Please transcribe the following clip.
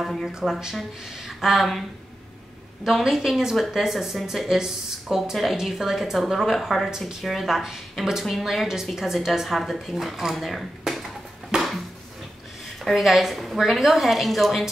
In your collection. The only thing is with this is since it is sculpted, I do feel like it's a little bit harder to cure that in-between layer just because it does have the pigment on there. Alright guys, we're gonna go ahead and go into